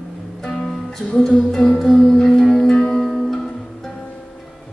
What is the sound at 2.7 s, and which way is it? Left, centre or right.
Music, centre.